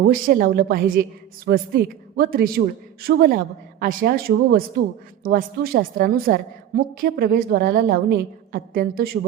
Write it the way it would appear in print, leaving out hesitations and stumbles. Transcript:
अवश्य लावलं पाहिजे. स्वस्तिक व त्रिशूळ शुभ लाभ अशा शुभ वस्तू वास्तुशास्त्रानुसार मुख्य प्रवेशद्वाराला लावणे अत्यंत शुभ.